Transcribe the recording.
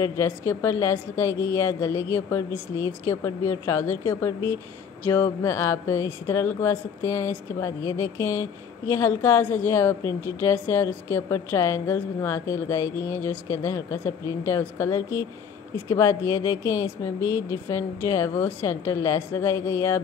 Dress के ऊपर less लगाई गई है, गले के ऊपर भी, स्लीव्स के ऊपर भी और ट्राउज़र के ऊपर भी, जो आप इसी तरह लगवा सकते हैं। इसके बाद ये देखें, ये हल्का सा जो है वो प्रिंटेड ड्रेस है और उसके ऊपर ट्रायंगल्स बनवा के लगाई गई हैं, जो उसके अंदर हल्का सा प्रिंट है उस कलर की। इसके बाद ये देखें, इसमें भी डिफरेंट जो है वो सेंटर लेस लगाई गई है।